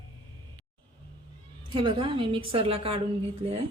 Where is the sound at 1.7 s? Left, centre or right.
Centre.